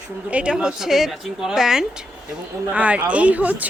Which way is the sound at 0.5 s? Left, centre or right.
Centre.